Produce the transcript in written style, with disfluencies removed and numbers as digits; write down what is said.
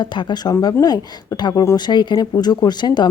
থাকা সম্ভব নয়। তো ঠাকুরমশাই এখানে পুজো করছেন, তো।